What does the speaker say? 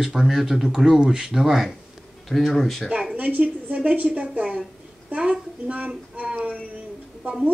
По методу ключ. Давай, тренируйся. Так, значит, задача такая. Как нам помочь?